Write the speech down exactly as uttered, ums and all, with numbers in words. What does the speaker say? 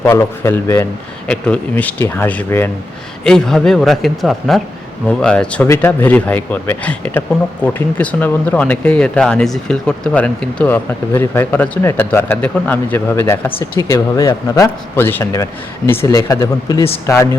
পলক ফেলবেন, একটু মিষ্টি হাসবেন, এইভাবে ওরা কিন্তু আপনার ছবিটা ভেরিফাই করবে। এটা কোনো কঠিন কিছু না বন্ধুরা, অনেকেই এটা আনইজি ফিল করতে পারেন, কিন্তু আপনাকে ভেরিফাই করার জন্য এটা দরকার। দেখুন আমি যেভাবে দেখাচ্ছি ঠিক এভাবেই আপনারা পজিশন নেবেন। নিচে লেখা দেখুন, please turn.